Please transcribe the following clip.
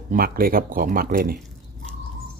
มักเลยครับ ของมักเลยนี่